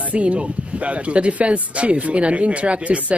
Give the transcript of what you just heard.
Seen the defense chief in an interactive session.